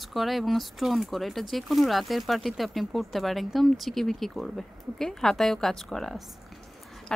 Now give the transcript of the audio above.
করা এবং স্টোন করা। এটা যে কোনো রাতের পার্টিতে আপনি পরতে পারেন, একদম চিকিমিকি করবে। ওকে, হাতায়ও কাজ করা আছে। আর